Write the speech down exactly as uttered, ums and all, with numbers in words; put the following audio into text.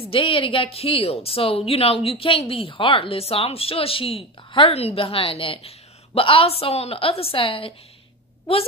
Dead, he got killed. So, you know, you can't be heartless. So I'm sure she hurting behind that. But also on the other side, was